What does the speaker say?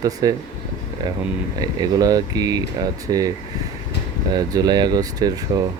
এখন এগুলা কি আছে জুলাই আগস্টের।